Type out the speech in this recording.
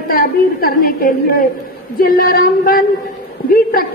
ताबीर करने के लिए जिला रामबन भी।